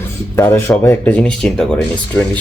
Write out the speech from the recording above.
তারা সবাই একটা জিনিস চিন্তা করেন, স্টুডেন্ট।